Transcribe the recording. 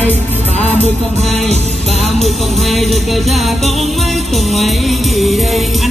30 con 2, 30 con 2 rồi cờ ra con mấy gì đây?